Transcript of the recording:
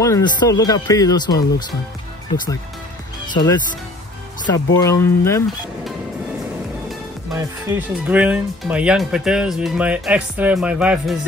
One in the store, look how pretty those one looks like. So let's start boiling them. My fish is grilling, my young potatoes with my extra, my wife is